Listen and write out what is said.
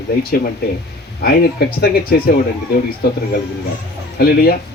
దయచేయమంటే ఆయన ఖచ్చితంగా చేసేవాడండి. దేవుడికి స్తోత్రం కలిగింది. హల్లెలూయా.